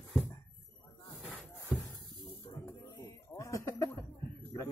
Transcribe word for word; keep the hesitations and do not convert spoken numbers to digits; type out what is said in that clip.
Kurang.